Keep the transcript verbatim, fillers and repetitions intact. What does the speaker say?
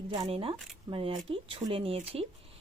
জানি না, মানে আর কি ছুলে নিয়েছি।